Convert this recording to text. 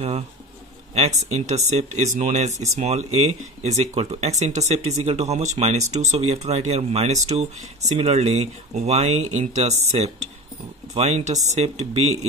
X intercept is known as small a is equal to x intercept is equal to how much? Minus 2. So we have to write here minus 2. Similarly, y intercept b.